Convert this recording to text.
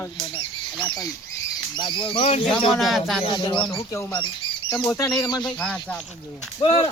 અલા પણ બાજુ મહેમાન આ ચા તો પીવો ને. શું કેવું મારું? તમે બોલતા નહીં રમણભાઈ? હા, ચા તો પીવો. બોલો.